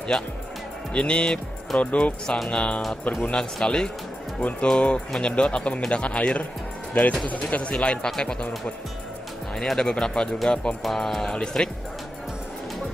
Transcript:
Ya, ini produk sangat berguna sekali untuk menyedot atau memindahkan air dari satu sisi ke sisi lain pakai potong rumput. Nah, ini ada beberapa juga pompa listrik.